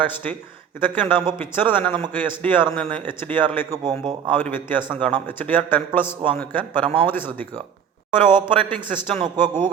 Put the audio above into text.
ഇതൊക്കെ ഉണ്ടാകുമ്പോൾ പിക്ചർ തന്നെ നമുക്ക് SDR നിന്ന് HDRലേക്ക് പോകുമ്പോൾ ആ ഒരു വ്യത്യാസം കാണാം. HDR 10+ വാങ്ങിക്കാൻ പരമാവധി ശ്രദ്ധിക്കുക. അതുപോലെ ഓപ്പറേറ്റിംഗ് സിസ്റ്റം നോക്കുക. ഗൂഗിൾ.